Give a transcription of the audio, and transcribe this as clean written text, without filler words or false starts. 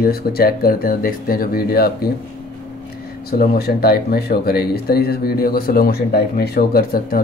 इसको चेक करते हैं तो देखते हैं जो वीडियो आपकी slow motion type में शो करेगी। इस तरीके से वीडियो को slow motion type में शो कर सकते हैं।